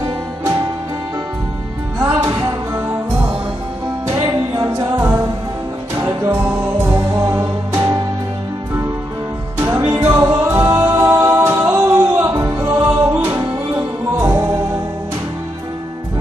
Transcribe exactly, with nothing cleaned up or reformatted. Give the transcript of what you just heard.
I've had my run, baby, I'm done. I've gotta go home. Let me go home.